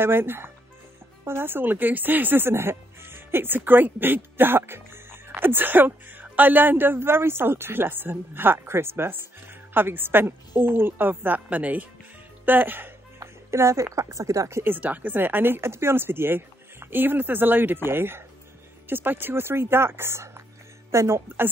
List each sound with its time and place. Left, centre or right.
0.0 s speech: right
13.2 s speech: right
14.6 s speech: right